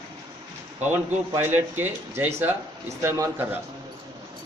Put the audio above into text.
पवन को पायलट के जैसा इस्तेमाल कर रहा।